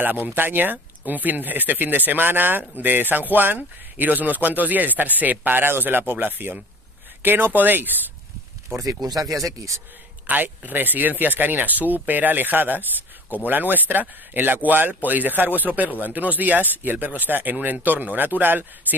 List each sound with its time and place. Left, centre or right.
0.0 s speech: right
8.7 s speech: right
10.2 s speech: right